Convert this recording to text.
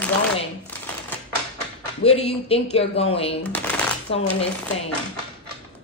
Going? Where do you think you're going? Someone is saying.